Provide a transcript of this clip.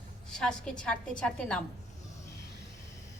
শ্বাসকে ছাড়তে ছাড়তে নামো।